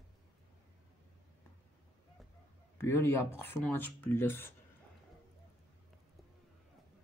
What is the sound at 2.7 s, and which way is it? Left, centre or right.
Speech, centre.